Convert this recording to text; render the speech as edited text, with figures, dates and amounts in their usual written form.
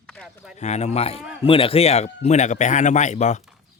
หาหน่อไม้ มื้อน่ะคืออยาก มื้อน่ะก็ไปหาหน่อไม้บ่